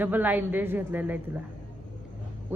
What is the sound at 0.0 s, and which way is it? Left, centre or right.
A woman's voice, centre.